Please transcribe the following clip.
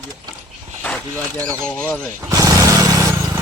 પછી અત્યારે હોહળો છે.